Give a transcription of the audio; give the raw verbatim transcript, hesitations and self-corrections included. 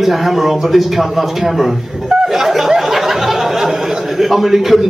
To hammer on, but this cunt loves Cameron. I mean, he couldn't.